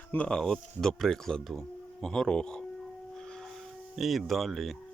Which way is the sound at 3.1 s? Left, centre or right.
Centre.